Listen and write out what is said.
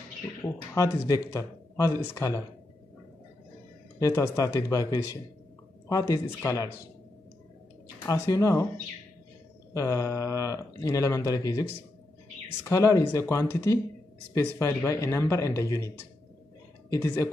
What is vector? What is scalar? Let us start it by question. What is scalars? As you know, in elementary physics, scalar is a quantity specified by a number and a unit. It is a